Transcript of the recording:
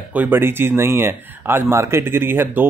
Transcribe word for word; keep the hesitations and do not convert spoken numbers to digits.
कोई बड़ी चीज़ नहीं है। आज मार्केट गिरी है दो।